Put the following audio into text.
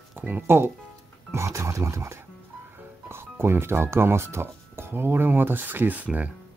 この、あ、待て待て待て待て。かっこいいの来た、アクアマスター。これも私好きですね。